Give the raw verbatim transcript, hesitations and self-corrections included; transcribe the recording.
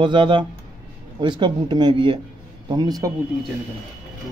बहुत ज़्यादा, और इसका बूट में भी है, तो हम इसका बूट भी चेंज करें।